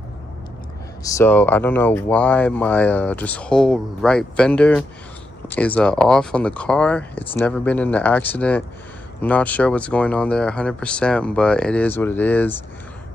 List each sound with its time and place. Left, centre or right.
1.0 s speech: centre